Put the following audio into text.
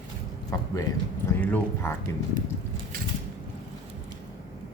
Subway อันนี้ลูกพากิน